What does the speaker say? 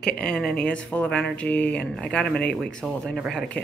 Kitten, and he is full of energy, and I got him at 8 weeks old. I never had a kitten.